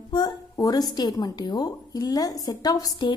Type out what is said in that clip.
இப்போ ஒரு ஸ்டேட்மெண்ட்டையோ இல்லை செட் ஆஃப்.